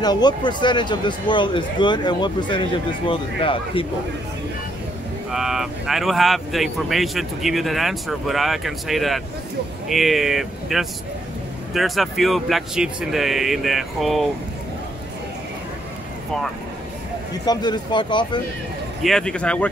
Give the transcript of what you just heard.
Now, what percentage of this world is good and what percentage of this world is bad? People. I don't have the information to give you that answer, but I can say that there's a few black sheep in the whole farm. You come to this park often? Yes, because I work.